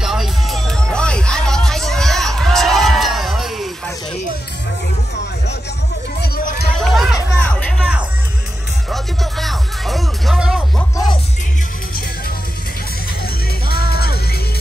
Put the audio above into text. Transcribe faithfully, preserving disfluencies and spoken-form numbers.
Rồi, rồi ai mệt thay người nha. Trời ơi, bà chị, bà chị đúng rồi. Rồi, cho bóng luôn anh trai ơi, ném vào, ném vào. Rồi tiếp tục nào. Ừ, vô luôn, vô luôn.